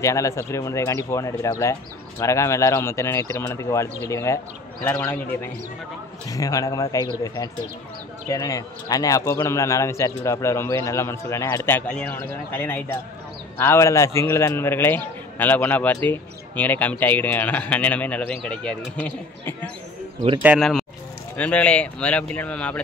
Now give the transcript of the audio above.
சேனலை subscribe பண்ணுறதுக்காண்டி phone எடுத்துட்டாப்புல. மறக்காமல் எல்லாரும் முத்தண்ணனுக்கு திருமணத்துக்கு வாழ்த்து சொல்லிடுங்க. எல்லாரும் வணக்கம் சொல்லிடுறேன். வணக்கமாக கை கொடுத்துரு ஃபேன்ஸ். சரிண்ணே அண்ணே, அப்பப்போ நம்மளை நல்லா விசாரிச்சு விடாப்புல, ரொம்பவே நல்ல மனசு உள்ளண்ணே. அடுத்த கல்யாணம் உனக்கு தானே? கல்யாணம் ஆகிட்டா ஆவலா சிங்கிள் தான் நண்பர்களே. நல்லா பொண்ணாக பார்த்து நீங்களே கமிட் ஆகிடுங்க. ஆனால் அண்ணனமே நல்ல பையன் கிடைக்காது, உருட்டாக இருந்தாலும். நண்பர்களே, முதல்ல அப்படி இல்லை, நம்ம மாப்பிள்ளை.